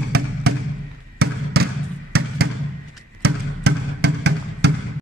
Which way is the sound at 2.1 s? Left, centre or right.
Right.